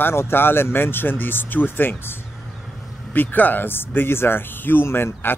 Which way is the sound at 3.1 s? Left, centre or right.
Left.